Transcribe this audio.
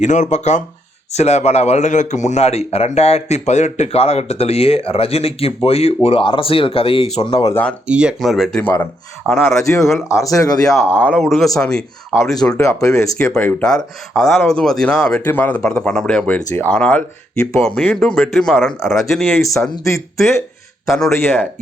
இன்னொரு பக்கம் சில பல வருடங்களுக்கு முன்னாடி 2018 காலகட்டத்திலேயே ரஜினிக்கு போய் ஒரு அரசியல் கதையை சொன்னவர் தான் இயக்குனர் வெற்றிமாறன். ஆனால் ரஜினிகள் அரசியல் கதையாக ஆள விடுங்க சாமி அப்படின்னு சொல்லிட்டு அப்போவே எஸ்கேப் ஆகிவிட்டார். அதனால் வந்து பார்த்திங்கன்னா வெற்றிமாறன் அந்த படத்தை பண்ண முடியாமல் போயிடுச்சு. ஆனால் இப்போ மீண்டும் வெற்றிமாறன் ரஜினியை சந்தித்து தன்னுடைய